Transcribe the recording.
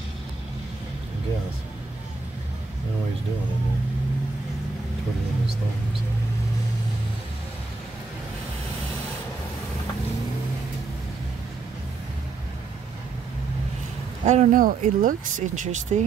I guess. I don't know what he's doing in there. Twiddling his thumbs. I don't know. It looks interesting.